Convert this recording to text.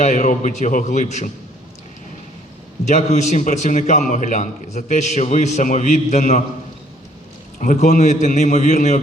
І робить його глибшим. Дякую всім працівникам Могилянки за те, що ви самовіддано виконуєте неймовірний.